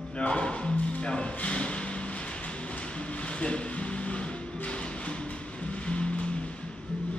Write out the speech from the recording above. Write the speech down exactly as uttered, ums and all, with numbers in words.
No. Down. Sit.